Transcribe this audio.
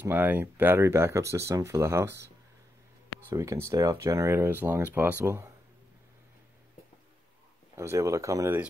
My battery backup system for the house, so we can stay off generator as long as possible. I was able to come into these